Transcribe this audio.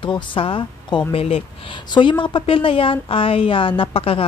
Sa COMELEC. So yung mga papel na yan ay napakarami.